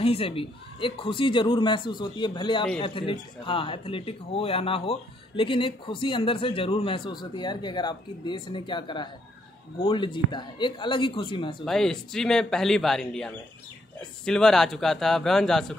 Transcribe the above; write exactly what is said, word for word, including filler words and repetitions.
कहीं से भी एक खुशी ज़रूर महसूस होती है, भले आप एथलीट हाँ एथलेटिक हो या ना हो, लेकिन एक खुशी अंदर से ज़रूर महसूस होती है यार कि अगर आपकी देश ने क्या करा है, गोल्ड जीता है, एक अलग ही खुशी महसूस। भाई हिस्ट्री में पहली बार इंडिया में सिल्वर आ चुका था, ब्रॉन्ज आ चुका।